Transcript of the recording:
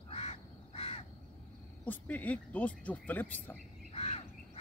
उसमें एक दोस्त जो फिलिप्स था,